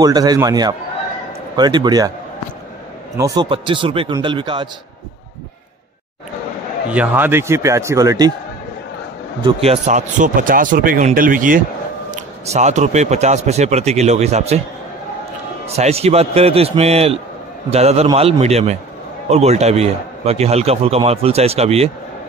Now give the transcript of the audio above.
गोल्टा size मानिए आप, quality बढ़िया है। 925 रुपये क्विंटल बिका आज। यहाँ देखिए प्याज की क्वालिटी, जो कि आज 750 रुपये क्विंटल बिकी है, 7 रुपये 50 पैसे प्रति किलो के हिसाब से। साइज़ की बात करें तो इसमें ज़्यादातर माल मीडियम है और गोल्टा भी है, बाकी हल्का फुल्का माल फुल साइज़ का भी है।